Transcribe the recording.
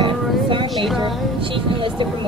Sergeant Major, Chief Enlisted.